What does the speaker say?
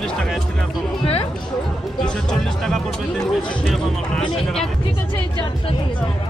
40 টাকা, এর থেকে আর কম হবে না। হ্যাঁ? 240 টাকা পড়বে 3 পিস, এর থেকে কম হবে না, 80 টাকা। ঠিক আছে, এই চারটা দিয়ে দাও।